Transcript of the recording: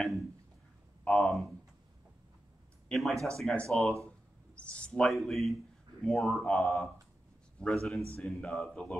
And in my testing, I saw slightly more residents in the low